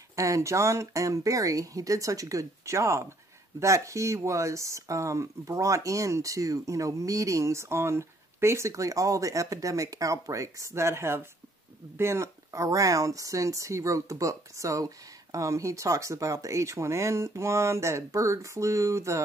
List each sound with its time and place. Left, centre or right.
0.1 s speech: right